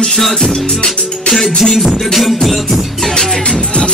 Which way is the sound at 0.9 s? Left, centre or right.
Centre.